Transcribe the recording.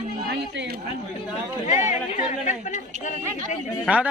हा.